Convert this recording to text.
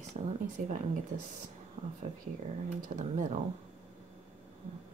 So let me see if I can get this off of here into the middle.